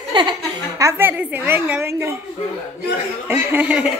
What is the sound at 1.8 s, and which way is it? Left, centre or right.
Speech, right.